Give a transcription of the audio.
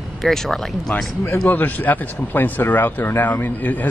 very shortly. Mike? Well, there's ethics complaints that are out there now. I mean,